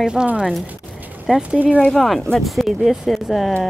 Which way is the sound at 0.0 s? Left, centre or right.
Centre.